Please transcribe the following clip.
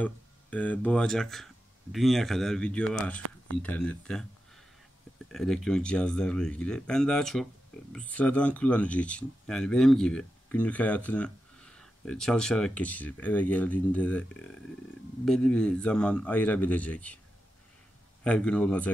Boğacak dünya kadar video var internette elektronik cihazlarla ilgili. Ben daha çok sıradan kullanıcı için, yani benim gibi günlük hayatını çalışarak geçirip eve geldiğinde de belli bir zaman ayırabilecek, her gün olmasa.